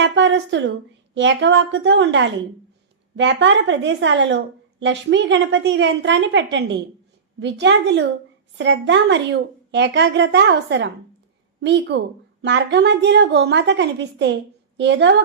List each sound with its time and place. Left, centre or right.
0.0 s a woman's voice: right